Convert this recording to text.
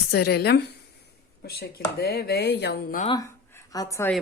Gösterelim. Bu şekilde ve yanına Hatay.